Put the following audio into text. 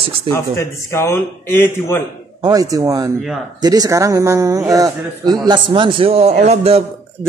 62. After discount 81. Oh, 81. Yeah. Jadi sekarang memang last month so all of the